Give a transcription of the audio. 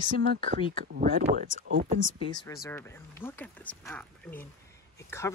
Creek Redwoods Open Space Reserve. And look at this map. I mean, it covers.